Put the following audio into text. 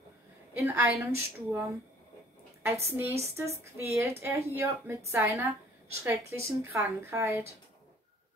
in einem Sturm. Als nächstes quält er Hiob mit seiner schrecklichen Krankheit.